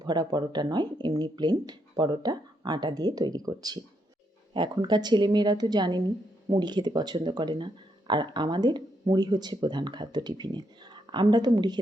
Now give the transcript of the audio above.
ভরা পরোটা নয়, এমনি প্লেন পরোটা আটা দিয়ে তৈরি করছি। এখনকার ছেলেমেয়েরা তো জানেনই মুড়ি খেতে পছন্দ করে না, আর আমাদের মুড়ি হচ্ছে প্রধান খাদ্য টিফিনে। আমরা তো মুড়ি খেতে।